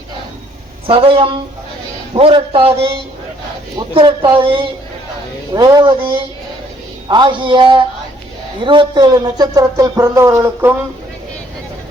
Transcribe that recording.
சதயம், பூரட்டாதி, உத்திரட்டாதி, ரேவதி ஆகிய 27 நட்சத்திரத்தில் பிறந்தவர்களுக்கும்.